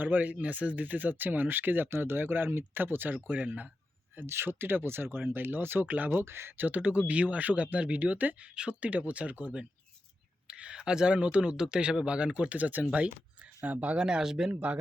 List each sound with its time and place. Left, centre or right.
0.0 s speech: right
1.9 s speech: right
4.2 s speech: right
6.7 s speech: right
14.0 s speech: centre
14.5 s speech: right